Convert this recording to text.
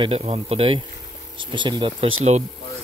That one today, especially that first load.